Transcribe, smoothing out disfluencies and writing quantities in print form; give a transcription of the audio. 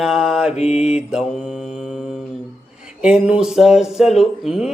બનાવી દઉં. એનું સસલું.